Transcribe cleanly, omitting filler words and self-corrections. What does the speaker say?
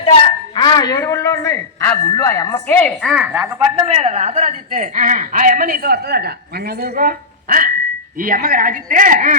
ఏడు గుళ్ళు ఉన్నాయి. ఆ గుళ్ళు ఆ అమ్మకి రాకపట్నం మీద రాత రాజిస్తే ఆ అమ్మ నీతో వస్తుందట. ఈ అమ్మకి రాజిస్తే.